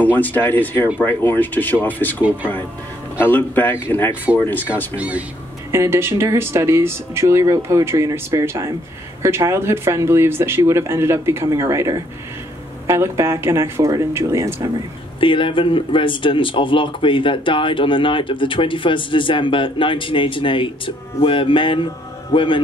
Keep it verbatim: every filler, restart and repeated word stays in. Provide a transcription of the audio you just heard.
Once dyed his hair bright orange to show off his school pride. I look back and act forward in Scott's memory. In addition to her studies, Julie wrote poetry in her spare time. Her childhood friend believes that she would have ended up becoming a writer. I look back and act forward in Julianne's memory. The eleven residents of Lockerbie that died on the night of the twenty-first of December nineteen eighty-eight were men, women.